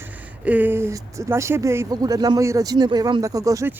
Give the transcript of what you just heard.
Dla siebie i w ogóle dla mojej rodziny, bo ja mam dla kogo żyć.